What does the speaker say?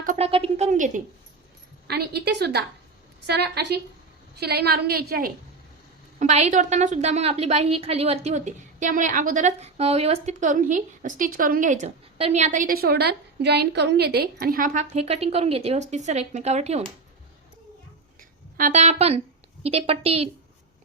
कपडा कटिंग करून घेते आणि इथे सुद्धा सरळ अशी शिलाई मारून घ्यायची आहे. बाही तोडताना सुद्धा मग आपली बाही ही खाली वरती होते, त्यामुळे अगोदरच व्यवस्थित करून ही स्टिच करून घ्यायचं. तर मी आता इथे शोल्डर जॉईन करून घेते आणि हा भाग हे कटिंग करून घेते व्यवस्थित सर एकमेकावर ठेवून. आता आपण इथे पट्टी.